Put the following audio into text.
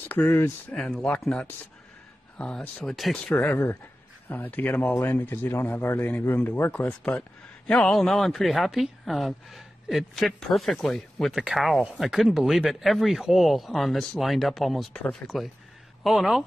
Screws and locknuts. So it takes forever to get them all in because you don't have hardly any room to work with. But, you know, all in all, I'm pretty happy. It fit perfectly with the cowl. I couldn't believe it. Every hole on this lined up almost perfectly. All in all,